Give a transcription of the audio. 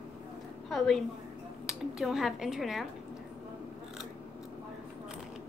Probably don't have internet.